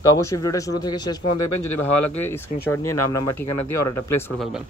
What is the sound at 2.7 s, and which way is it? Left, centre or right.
Speech, centre.